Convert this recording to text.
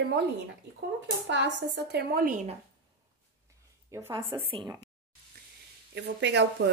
Termolina. E como que eu passo essa termolina? Eu faço assim, ó. Eu vou pegar o pano.